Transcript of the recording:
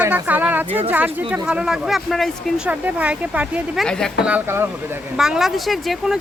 Colour আছে, যার যেটা ভালো লাগবে আপনারা স্ক্রিনশট দিয়ে ভাইয়াকে পাঠিয়ে দিবেন। এই যে একটা লাল কালার হবে দেখেন। বাংলাদেশের যে কোনো।